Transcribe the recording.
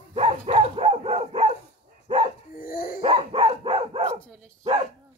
(no speech)